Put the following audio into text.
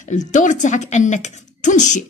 الدور تاعك أنك تنشئ.